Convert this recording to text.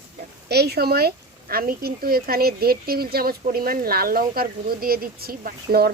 এই সময় আমি কিন্তু এখানে 1.5 টেবিল চামচ পরিমাণ লাল লঙ্কার গুঁড়ো দিয়ে দিচ্ছি।